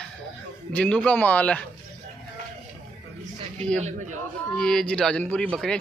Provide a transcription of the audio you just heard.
जिंदू का माल है ये जी राजनपुरी बकरे।